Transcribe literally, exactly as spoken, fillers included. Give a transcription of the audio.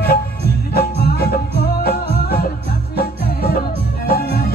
दिल की बात बोल।